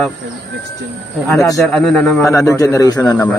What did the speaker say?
Next gen. Another ano na naman. Another generation na naman.